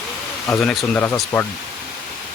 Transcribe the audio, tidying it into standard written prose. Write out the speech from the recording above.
अजून एक सुंदर असा स्पॉट.